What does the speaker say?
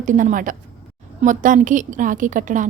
అనమాట. మొత్తానికి రాఖీ కట్టడానికి.